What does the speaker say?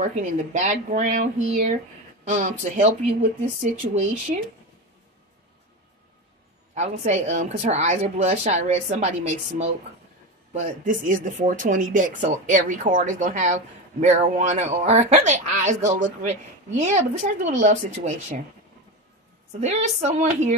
Working in the background here to help you with this situation. I was gonna say, because her eyes are bloodshot red, somebody may smoke. But this is the 420 deck, so every card is gonna have marijuana or their eyes gonna look red. Yeah, but this has to do with a love situation. So there is someone here.